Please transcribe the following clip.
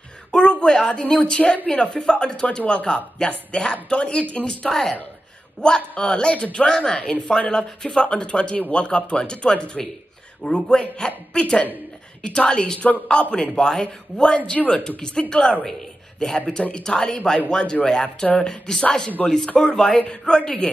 Uruguay are the new champion of FIFA Under-20 World Cup. Yes, they have done it in style. What a late drama in final of FIFA Under-20 World Cup 2023. Uruguay have beaten Italy's strong opponent by 1-0 to kiss the glory. They have beaten Italy by 1-0 after decisive goal is scored by Rodriguez.